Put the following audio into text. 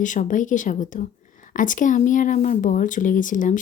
সবাইকে স্বাগত। আজকে আমি আর আমার বর চলে গেছিলাম।